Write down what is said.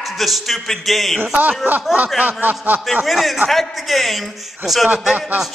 The stupid game. They were programmers. They went in and hacked the game so that they had